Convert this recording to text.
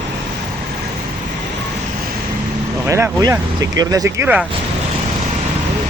Okay na, kuya. Secure na secure ah.